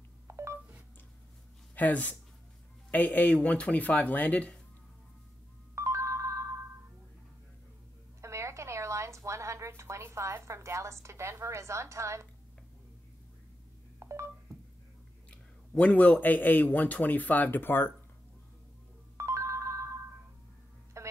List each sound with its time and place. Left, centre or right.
0.3 s telephone dialing: right
1.8 s a man's voice: left
5.8 s ringtone: right
8.2 s a sound: right
13.9 s telephone dialing: right
15.7 s a man's voice: centre
19.1 s ringtone: right
21.0 s telephone: right